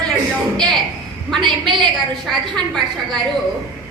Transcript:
ఉంటే మన ఎమ్మెల్యే గారు షాజహాన్ బాషా గారు.